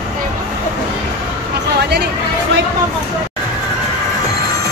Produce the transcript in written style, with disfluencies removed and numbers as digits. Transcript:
Ako, dali. Swipe mo ako.